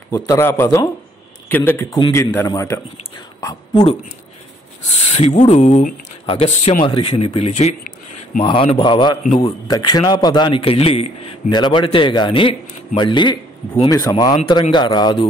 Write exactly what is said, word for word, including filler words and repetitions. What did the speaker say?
ఉత్తరాపదం కిందకి కుంగిందనమాట. అప్పుడు శివుడు అగస్త్య మహర్షిని పిలిచి, మహానుభావ, నువ్వు దక్షిణాపదానికి వెళ్ళి నిలబడితే గాని మళ్ళీ భూమి సమాంతరంగా రాదు.